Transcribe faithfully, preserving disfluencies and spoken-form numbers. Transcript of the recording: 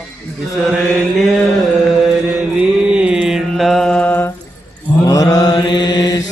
ഇസ്രായേല്യരെ വീണ്ട.